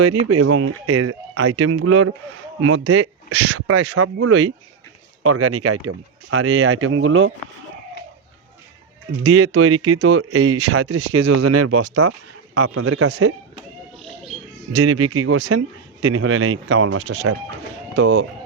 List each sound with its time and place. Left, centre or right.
0.3 s speech: right
9.3 s speech: right
11.3 s speech: right
12.5 s speech: right
14.8 s speech: right